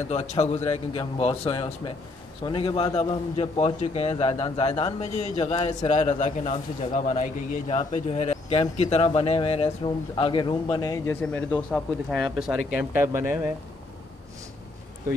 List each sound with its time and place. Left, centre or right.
0.1 s speech: left; by 13.5 s centre